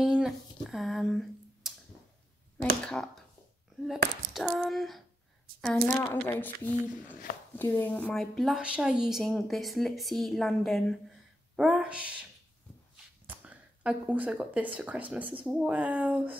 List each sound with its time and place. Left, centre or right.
0.0 s a sound: centre
2.8 s speech: centre
3.8 s a woman's voice: centre
6.0 s speech: left
8.1 s speech: centre
8.5 s speech: centre
11.5 s speech: centre
13.4 s speech: centre